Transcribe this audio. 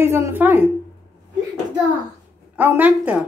Who's on the phone? Magda. Oh, Magda.